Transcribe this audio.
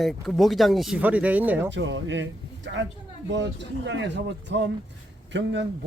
그 모기장 시설이 돼 있네요. 그렇죠. 예. 뭐 천장에서부터 벽면.